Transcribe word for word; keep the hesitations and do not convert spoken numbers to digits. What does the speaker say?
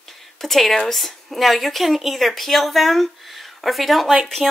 Potatoes. Now you can either peel them, or if you don't like peeling